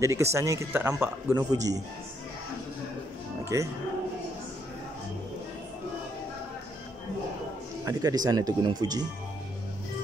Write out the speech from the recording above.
Jadi kesannya kita tak nampak Gunung Fuji. Okey. Adakah di sana tu Gunung Fuji?